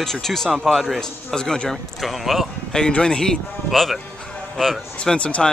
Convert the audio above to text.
Pitcher, Tucson Padres. How's it going, Jeremy? Going well. How you enjoying the heat? Love it. Love it. Spend some time.